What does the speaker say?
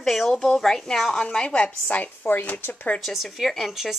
Available right now on my website for you to purchase if you're interested.